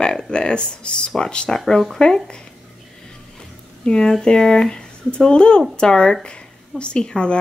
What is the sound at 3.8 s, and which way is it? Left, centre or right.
Speech, left.